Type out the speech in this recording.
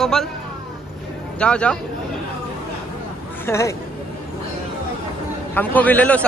गोपाल, जाओ जाओ, हमको भी ले लो।